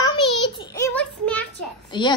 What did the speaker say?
Mommy, it works matches. Yes.